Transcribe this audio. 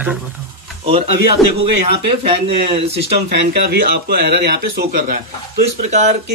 और अभी आप देखोगे यहाँ पे fan system fan का भी आपको एरर यहाँ पे शो कर रहा है। तो इस प्रकार की।